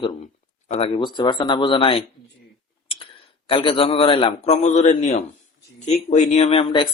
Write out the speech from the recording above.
করবো। কথা কি বুঝতে পারছো না বোঝা নাই? কালকে জমা করাইলাম ক্রমজোড়ের নিয়ম, ঠিক ওই নিয়মে আমরা।